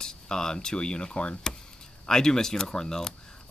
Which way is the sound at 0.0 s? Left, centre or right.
Centre.